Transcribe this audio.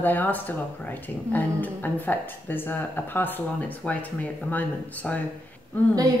They are still operating, and in fact there's a parcel on its way to me at the moment. So Now you've